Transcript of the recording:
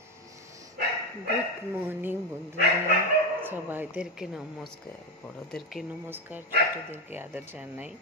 Good morning বন্ধুরা, সবাইদেরকে নমস্কার, বড়দেরকে নমস্কার, ছোটদেরকে আদর জানাই।